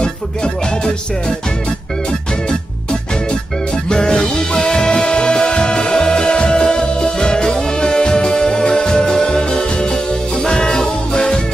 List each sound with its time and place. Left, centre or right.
0.0 s music: left
3.9 s music: left